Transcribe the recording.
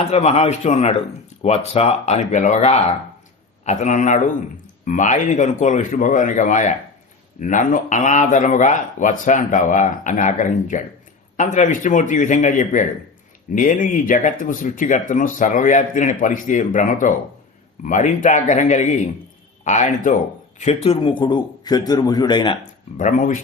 అంతలో మహావిష్ణువు అన్నాడు, వత్స అని పిలవగా అతను అన్నాడు, మాయని కనుక్కోవాలి విష్ణు భగవానిగా మాయ, నన్ను అనాదరముగా వత్స అంటావా అని ఆగ్రహించాడు. అంతలో విష్ణుమూర్తి ఈ విధంగా చెప్పాడు, నేను ఈ జగత్తుకు సృష్టికర్తను, సర్వవ్యాప్తిని పరిస్థితి భ్రమతో మరింత ఆగ్రహం కలిగి ఆయనతో చతుర్ముఖుడు చతుర్భుజుడైన బ్రహ్మ.